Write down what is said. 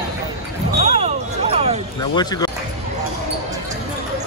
Oh, charge. Now what you go?